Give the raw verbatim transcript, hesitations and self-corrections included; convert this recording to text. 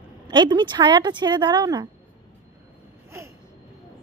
এই তুমি ছায়াটা ছেড়ে দাঁড়াও না।